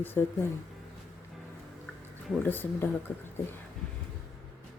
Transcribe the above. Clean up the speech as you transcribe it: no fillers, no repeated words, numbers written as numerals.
दिसत नाही. थोडंसं मी डार्क करते.